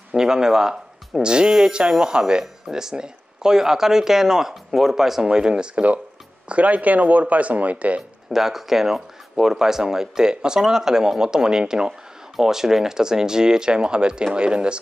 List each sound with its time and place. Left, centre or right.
0.1 s speech: centre
2.4 s speech: centre
5.3 s speech: right
6.5 s speech: right
8.3 s speech: centre; by 14.8 s right